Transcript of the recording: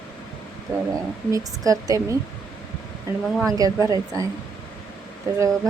तर मिक्स करते मी आणि मग वांग्यात भरायचं आहे. तर.